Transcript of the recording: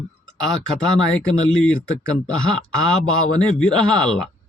ಆ ಕಥಾನಾಯಕನಲ್ಲಿ ಇರ್ತಕ್ಕಂತಹ ಆ ಭಾವನೆ ವಿರಹ ಅಲ್ಲ.